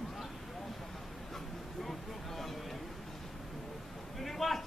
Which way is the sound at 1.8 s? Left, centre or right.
Centre.